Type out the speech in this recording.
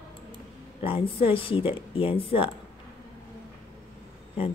蓝色系的颜色，这样。